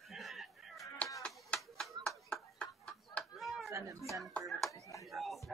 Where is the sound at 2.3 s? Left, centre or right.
Centre.